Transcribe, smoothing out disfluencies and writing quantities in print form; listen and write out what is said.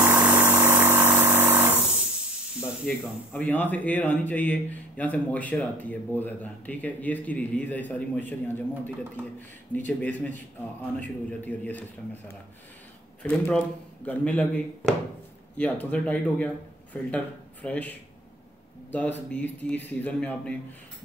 बस ये काम। अब यहाँ से एयर आनी चाहिए, यहाँ से मॉइस्चर आती है बहुत ज़्यादा, ठीक है। ये इसकी रिलीज़ है, सारी मॉइस्चर यहाँ जमा होती रहती है, नीचे बेस में आना शुरू हो जाती है और ये सिस्टम है सारा। Filling prop gun में लग गई, ये हाथों से टाइट हो गया, filter fresh, 10 20 30 season में आपने।